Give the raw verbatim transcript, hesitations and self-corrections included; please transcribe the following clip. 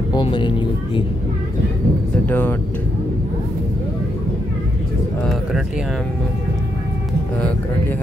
Common in U P. The dirt. Uh, currently I am uh, currently I